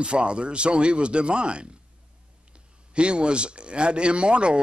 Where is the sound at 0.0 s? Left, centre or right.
Right.